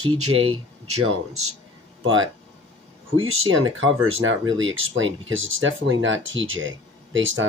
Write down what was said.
TJ Jones. But who you see on the cover is not really explained because it's definitely not TJ based on